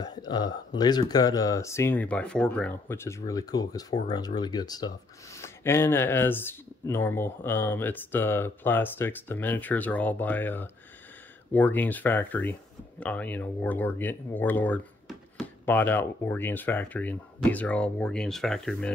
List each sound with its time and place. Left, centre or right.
0.0 s speech: centre